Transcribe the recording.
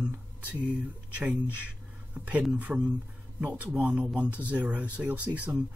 to change a pin from 0 to 1 or 1 to 0. So you'll see some